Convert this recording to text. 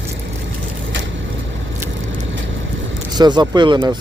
Все запилене.